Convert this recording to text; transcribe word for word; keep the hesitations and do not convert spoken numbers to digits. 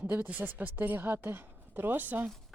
Дивитися, спостерігати троша.